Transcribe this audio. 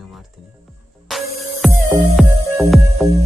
ಮಾಡ್ತೀನಿ.